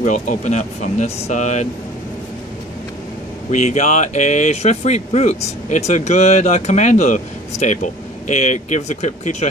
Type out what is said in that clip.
We'll open up from this side. We got a Swiftfleet Brutes. It's a good commander staple. It gives the crypt creature